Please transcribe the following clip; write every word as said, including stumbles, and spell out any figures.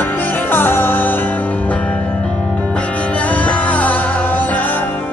Beating heart, thinking out loud.